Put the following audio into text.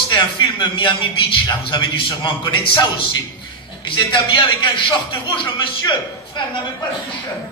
C'était un film Miami Beach, là, vous avez dû sûrement connaître ça aussi. Ils étaient habillés avec un short rouge, le monsieur, frère, n'avait pas le t-shirt.